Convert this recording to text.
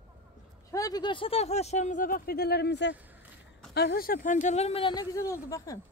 Şöyle bir görsel arkadaşlarımıza bak, fidelerimize. Arkadaşlar pancarlarım böyle ne güzel oldu bakın.